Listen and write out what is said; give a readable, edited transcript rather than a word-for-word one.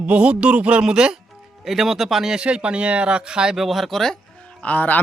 বহুত দূর উপরের মধ্যে এইটার মধ্যে পানি এসে এই পানি এরা খায়, ব্যবহার করে। আর।